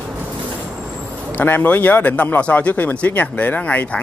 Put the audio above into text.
Anh em lưu ý nhớ định tâm lò xo trước khi mình siết nha, để nó ngay thẳng.